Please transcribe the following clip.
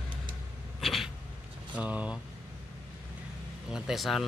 Pengetesan.